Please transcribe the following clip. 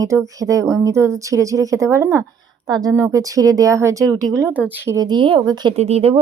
এমনিতেও ছিঁড়ে ছিঁড়ে খেতে পারে না, তার জন্য ওকে ছিঁড়ে দেওয়া হয়েছে রুটিগুলো। তো ছিঁড়ে দিয়ে ওকে খেতে দিয়ে দেবো।